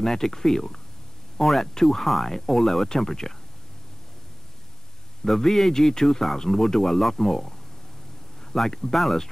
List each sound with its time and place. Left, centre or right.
0.0 s speech: centre
1.7 s speech: centre
5.2 s speech: centre
8.5 s speech: centre